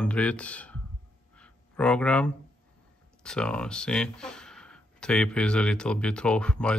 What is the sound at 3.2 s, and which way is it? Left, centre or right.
Speech, centre.